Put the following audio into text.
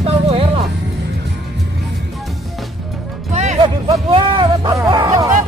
Tahu gue lah. Iya, durbat gue.